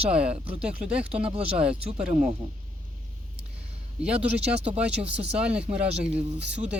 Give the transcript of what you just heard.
Про тих людей, хто наближає цю перемогу. Я дуже часто бачив в соціальних мережах всюди.